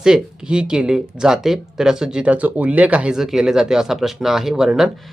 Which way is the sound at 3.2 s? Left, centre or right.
Centre.